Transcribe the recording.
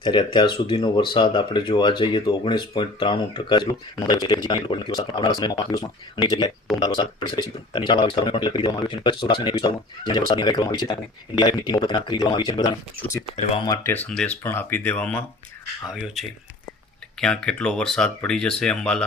ત્યારે અત્યાર સુધીનો વરસાદ આપણે જોવા જઈએ તો 19.93% જેટલું નોંધાયો છે. આવનારા સમયમાં 5 દિવસમાં અનેક જગ્યાએ ધોધમાર વરસાદ પડી શકે છે. ત્યારે નીચાણવાળા વિસ્તારોને પણ એલર્ટ કરી દેવામાં આવ્યું છે અને કચ્છ, સૌરાષ્ટ્રના અનેક વિસ્તારોમાં જ્યાં જ્યાં વરસાદની આગાહી કરવામાં આવી છે ત્યાં એનડીઆરએફની ટીમો તૈનાત કરી દેવામાં આવી છે અને બધાને સુરક્ષિત રહેવા માટે સંદેશ પણ આપી દેવામાં આવ્યો છે. ક્યાં કેટલો વરસાદ પડી જશે અંબાલા.